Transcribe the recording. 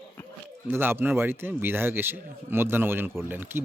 দাদা, আপনার বাড়িতে বিধায়ক এসে মধ্যাহ্নভোজন করলেন, কি?